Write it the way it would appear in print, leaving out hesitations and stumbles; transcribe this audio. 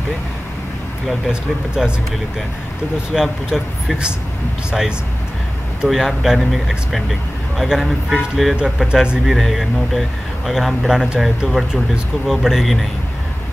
पे फिलहाल टेस्ट लिए 50 GB ले लेते हैं। तो दोस्तों यहाँ पूछा फिक्स साइज़, तो यहाँ डायनेमिक एक्सपेंडिंग, अगर हमें फिक्स ले ले तो 50 GB रहेगा, नोट है। अगर हम बढ़ाना चाहें तो वर्चुअल डिस्क को वो बढ़ेगी नहीं।